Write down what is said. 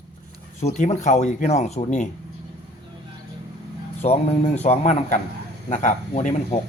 สูตรที่มันเข่าอีกพี่น้องสูตรนี้2112มานำกันนะครับงวดนี้มัน6